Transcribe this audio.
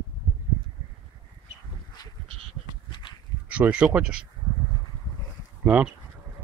Что, еще хочешь? Да?